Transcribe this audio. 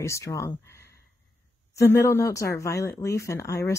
Strong. The middle notes are violet leaf and iris.